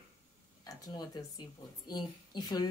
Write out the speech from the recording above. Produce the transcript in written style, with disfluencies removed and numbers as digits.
I don't know what to say, but if you